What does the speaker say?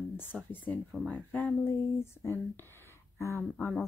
Sufficient for my families, and I'm